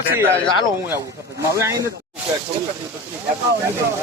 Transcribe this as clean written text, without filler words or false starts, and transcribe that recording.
હાલો, હું આવું. હવે અહીં.